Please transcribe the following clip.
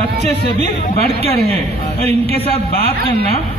बच्चे से भी बढ़कर है और इनके साथ बात करना।